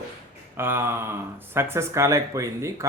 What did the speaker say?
Success కాలేకపోయింది.